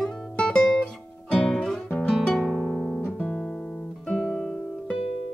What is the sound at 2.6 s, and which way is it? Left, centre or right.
Music, left.